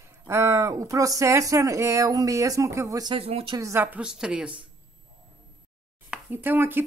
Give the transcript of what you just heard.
O processo é o mesmo que vocês vão utilizar para os três. Então, aqui,